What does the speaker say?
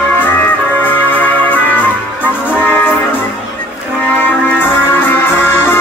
(no speech)